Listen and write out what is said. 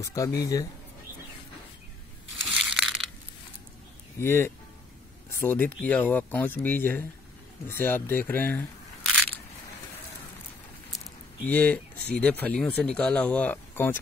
उसका बीज है। ये शोधित किया हुआ कौंच बीज है जिसे आप देख रहे हैं। ये सीधे फलियों से निकाला हुआ कौंच।